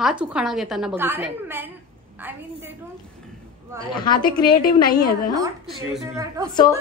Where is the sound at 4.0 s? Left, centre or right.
Centre.